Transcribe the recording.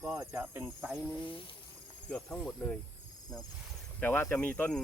ก็จะเป็นไซส์นี้ เกือบทั้งหมดเลยนะครับแต่ว่าจะมีต้น